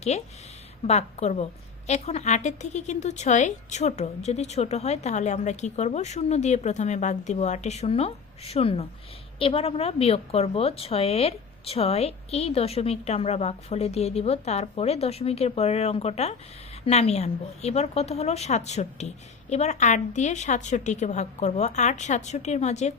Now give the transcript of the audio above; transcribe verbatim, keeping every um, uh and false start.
কে ভাগ করব। এখন আটের থেকে কিন্তু ছয় ছোট, যদি ছোট হয় তাহলে আমরা কি করব? শূন্য দিয়ে প্রথমে ভাগ দিব, আটে শূন্য শূন্য। এবার আমরা বিয়োগ করব ছয়ের ছয়, এই দশমিকটা আমরা ভাগফলে দিয়ে দিব, তারপরে দশমিকের পরের অঙ্কটা নামিয়ে আনবো। এবার কত হলো? সাতষট্টি। এবার আট দিয়ে সাতষট্টিকে ভাগ করব। আট সাতষট্টির মাঝে।